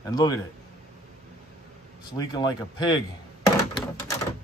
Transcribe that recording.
And look at it. It's leaking like a pig.